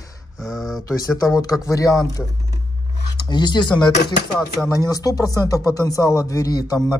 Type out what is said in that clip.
То есть это вот как вариант. Естественно, эта фиксация, она не на 100% потенциала двери, там на